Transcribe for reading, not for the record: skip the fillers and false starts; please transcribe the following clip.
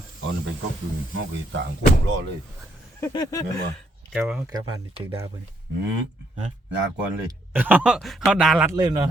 เอานี่เป็นก็คือเฮาก็สิสร้างโค้งรอเลยแม่นบ่ แกว่าเขากลับบ้านนี่จึกดาเพิ่น หืม ฮะ ลาก่อนเลย เขาด่ารัดเลยเนาะ